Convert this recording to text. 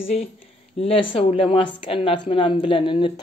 ጊዜ ለሰው ለማስቀናት ምናምን ብለን።